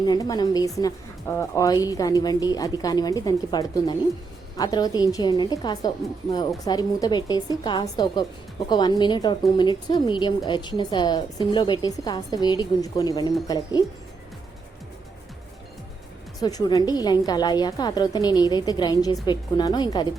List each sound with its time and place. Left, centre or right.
0.0 s a woman's voice: centre
16.4 s a woman's voice: centre